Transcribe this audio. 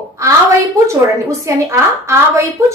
ఆ వైపు చూడండి, ఉస్ यानी ఆ వైపు.